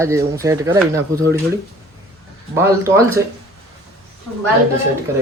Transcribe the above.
આજે હું સેટ કરાવી નાખું થોડી થોડી. બાલ તો હાલશે. બાલ સેટ કરાવી.